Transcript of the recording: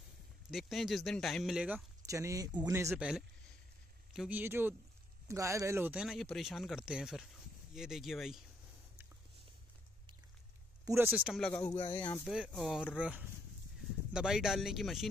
देखते हैं जिस दिन टाइम मिलेगा चने उगने से पहले, क्योंकि ये जो गाय बैल होते हैं ना, ये परेशान करते हैं फिर। ये देखिए भाई, पूरा सिस्टम लगा हुआ है यहाँ पे, और दवाई डालने की मशीन।